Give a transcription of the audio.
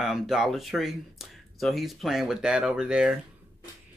Dollar Tree. So he's playing with that over there.